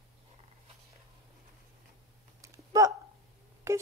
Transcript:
Bah,